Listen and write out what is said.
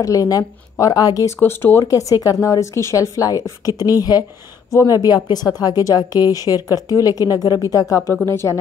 लेना है और आगे इसको स्टोर कैसे करना और इसकी शेल्फ़ लाइफ कितनी है वो मैं भी आपके साथ आगे जाके शेयर करती हूँ। लेकिन अगर अभी तक आप लोगों ने चैनल